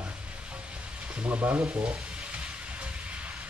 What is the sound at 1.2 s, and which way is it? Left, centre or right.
Frying, right.